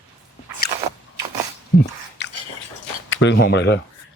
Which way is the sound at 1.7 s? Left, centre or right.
Left.